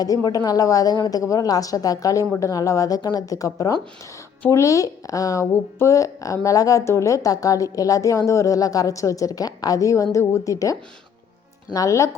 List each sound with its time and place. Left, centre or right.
0.0 s speech: left